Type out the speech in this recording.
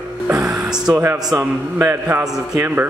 Still have some mad positive camber.